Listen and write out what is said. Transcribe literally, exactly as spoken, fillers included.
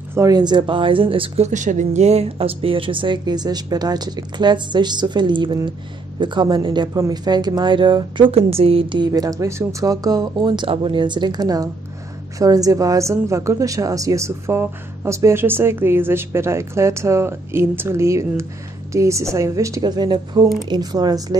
Florian Silbereisen ist glücklicher denn je, als Beatrice Egli sich bereit erklärt, sich zu verlieben. Willkommen in der Promi-Fangemeinde, drücken Sie die Benachrichtigungsglocke und abonnieren Sie den Kanal. Florian Silbereisen war glücklicher als je zuvor, als Beatrice Egli sich bereit erklärte, ihn zu lieben. Dies ist ein wichtiger Wendepunkt in Florians Leben.